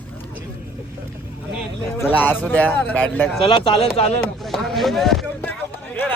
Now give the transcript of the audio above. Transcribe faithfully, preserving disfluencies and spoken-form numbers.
चला, असू द्या, बॅड लक. चला, चालेल चालेल.